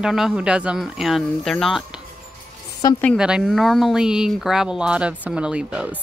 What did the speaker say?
I don't know who does them, and they're not something that I normally grab a lot of, so I'm going to leave those.